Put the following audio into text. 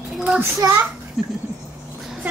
Ik mag ze.